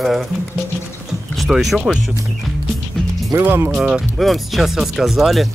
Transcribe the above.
Что, еще хочешь что-то сказать? Мы вам сейчас рассказали.